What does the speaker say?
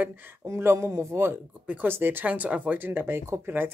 Umlomo umuve because they're trying to avoid indaba ye-copyright.